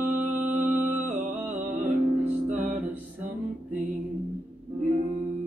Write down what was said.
The start of something new.